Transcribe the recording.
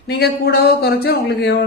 நீங்கள் கூடவோ குறைச்சோ உங்களுக்கு.